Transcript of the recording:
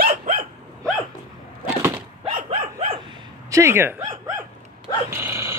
Chica!